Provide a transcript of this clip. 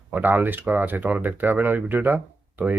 ওটা আনলিস্ট করা আছে, তোমরা দেখতে পাবে না ওই ভিডিওটা। তো এই।